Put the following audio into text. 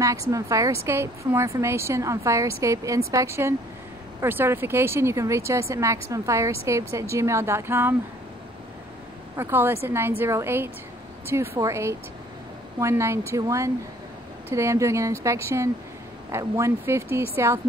Maximum Fire Escape. For more information on fire escape inspection or certification, you can reach us at maximumfireescapes@gmail.com or call us at 908-248-1921. Today I'm doing an inspection at 150 South